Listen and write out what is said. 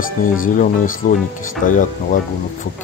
Зеленые слоники стоят на лагуну Пхукет.